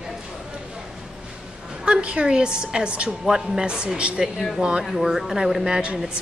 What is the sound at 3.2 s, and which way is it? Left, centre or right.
Speech, centre.